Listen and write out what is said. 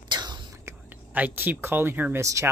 Oh my god. I keep calling her Miss